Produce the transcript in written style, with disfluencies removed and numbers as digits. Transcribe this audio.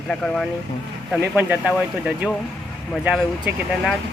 યાત્રા કરવાની. તમે પણ જતા હોય તો જજો, મજા આવે એવું છે કેદારનાથ.